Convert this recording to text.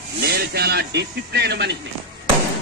నేను చాలా డిసిప్లైన్ మనిషిని.